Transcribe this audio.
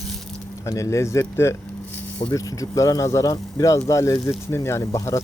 Hani lezzette o bir sucuklara nazaran biraz daha lezzetinin, yani baharat.